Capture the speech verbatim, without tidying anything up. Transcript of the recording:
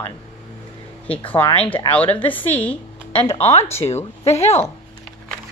He climbed out of the sea and onto the hill.